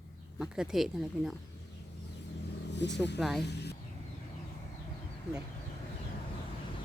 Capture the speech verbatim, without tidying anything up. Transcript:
มะเขือเทศนั่นแหละพี่น้อง มันสุกหลาย นี่